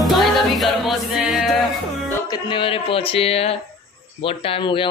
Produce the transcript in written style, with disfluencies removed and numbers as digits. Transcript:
Guys अभी घर पहुंच गए हैं। तो कितने बजे पहुंचे हैं, बहुत टाइम हो गया।